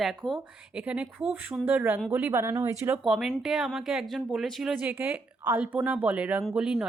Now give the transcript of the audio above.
দেখো এখানে খুব সুন্দর রঙ্গোলি বানানো হয়েছিল। কমেন্টে আমাকে একজন বলেছিল যে একে আলপনা বলে, রঙ্গোলি নয়।